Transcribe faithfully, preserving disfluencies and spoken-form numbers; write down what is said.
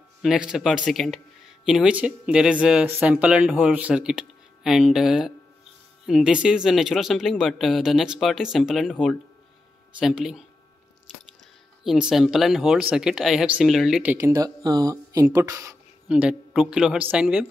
Next part second, in which there is a sample and hold circuit, and uh, this is a natural sampling, but uh, the next part is sample and hold sampling. In sample and hold circuit, I have similarly taken the uh, input that two kilohertz sine wave.